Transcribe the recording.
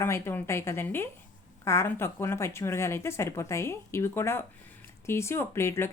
అయితే ఉంటాయి కదండి, కారం తక్కువ ఉన్న పచ్చిమిరపకాయలు అయితే సరిపోతాయి. ఇవి కూడా తీసి ఒక ప్లేట్లోకి.